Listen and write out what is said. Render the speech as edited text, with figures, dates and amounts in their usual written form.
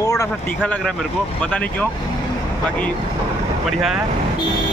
थोड़ा सा तीखा लग रहा है मेरे को, पता नहीं क्यों, बाकी बढ़िया है।